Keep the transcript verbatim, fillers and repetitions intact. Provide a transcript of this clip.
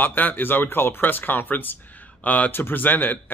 That is I would call a press conference uh, to present it.